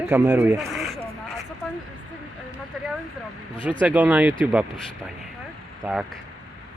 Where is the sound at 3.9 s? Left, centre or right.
Centre.